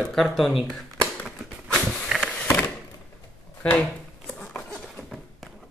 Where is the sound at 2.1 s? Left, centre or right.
Centre.